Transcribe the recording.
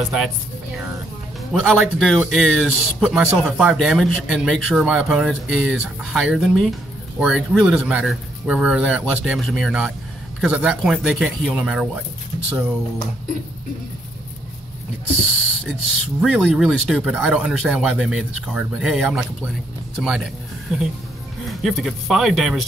That's fair. What I like to do is put myself at 5 damage and make sure my opponent is higher than me, or it really doesn't matter whether they're at less damage than me or not, because at that point they can't heal no matter what. So it's really, really stupid. I don't understand why they made this card, but hey, I'm not complaining. It's in my deck. You have to get 5 damage.